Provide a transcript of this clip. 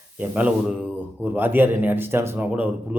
என் மேலே ஒரு ஒரு வாத்தியார் என்னை அடிச்சிட்டான்னு சொன்னால் கூட அவர் புல்.